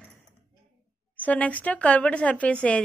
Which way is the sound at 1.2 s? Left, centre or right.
Left.